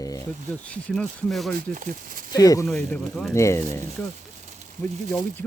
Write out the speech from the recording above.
그 이제 시신은 수맥을 이제 빼고 놓아야 되거든. 네. 그러니까 뭐 이게 여기 지금.